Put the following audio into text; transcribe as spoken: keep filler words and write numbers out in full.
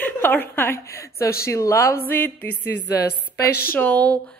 All right, so she loves it. This is a special.